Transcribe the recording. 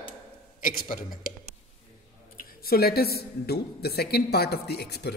experiment. So let us do the second part of the experiment.